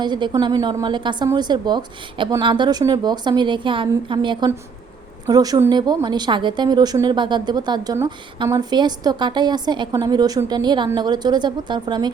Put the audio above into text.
এই যে দেখুন, আমি নর্মালি কাঁচামরিচের বক্স এবং আদা রসুনের বক্স আমি রেখে আমি এখন রসুন নেব, মানে শাকেতে আমি রসুনের বাগার দেবো। তার জন্য আমার পেঁয়াজ তো কাটাই আছে, এখন আমি রসুনটা নিয়ে রান্নাঘরে চলে যাব। তারপর আমি